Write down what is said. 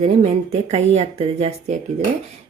ಮೆಂತೆ ಕಹಿ ಆಗ್ತದೆ ಜಾಸ್ತಿ ಹಾಕಿದರೆ.